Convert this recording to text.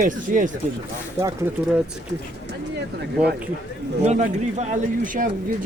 Jest. Takle tureckie. Boki. No nagrywa, ale już ja wiedziałem.